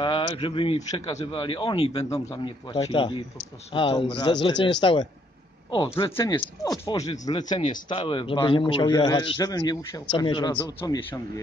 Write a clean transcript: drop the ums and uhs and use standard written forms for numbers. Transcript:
Tak, żeby mi przekazywali, oni będą za mnie płacili po prostu. A, zlecenie stałe. O, zlecenie, otworzyć zlecenie stałe w banku, Żeby nie musiał jechać żebym nie musiał co miesiąc. Co miesiąc.